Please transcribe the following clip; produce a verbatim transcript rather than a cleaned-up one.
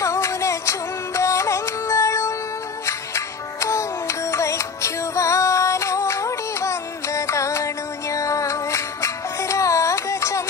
മൗന ചുംബനങ്ങളും പങ്കുവയ്ക്കുവാനോടി വന്നതാണു ഞാൻ. രാഗച.